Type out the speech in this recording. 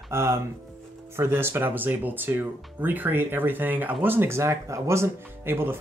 for this, but I was able to recreate everything. I wasn't able to